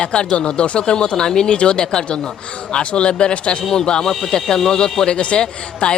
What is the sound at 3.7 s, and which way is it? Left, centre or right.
Speech, left.